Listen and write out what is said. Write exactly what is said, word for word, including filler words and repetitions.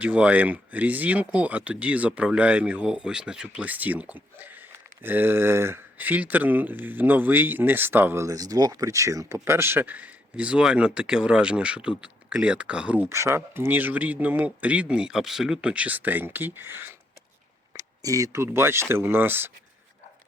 Вдіваємо резинку, а тоді заправляємо його ось на цю пластинку. Е, Фільтр новий не ставили з двох причин. По-перше, візуально таке враження, що тут клетка грубша, ніж в рідному. Рідний абсолютно чистенький. І тут, бачите, у нас.